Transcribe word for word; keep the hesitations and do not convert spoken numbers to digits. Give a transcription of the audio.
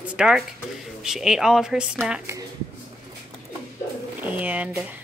It's dark. She ate all of her snack. And